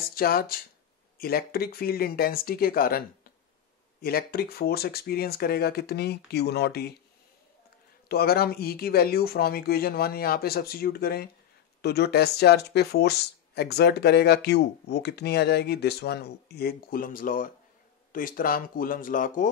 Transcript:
Charge electric field intensity के कारण electric force experience करेगा कितनी, Q not E. तो अगर हम E की value from equation 1 यहाँ पे सब्स्टिट्यूट करें तो जो टेस्ट चार्ज पे फोर्स एग्जर्ट करेगा Q, वो कितनी आ जाएगी, this one, ये कूलम्स लॉ है। तो इस तरह हम कूलम्स लॉ को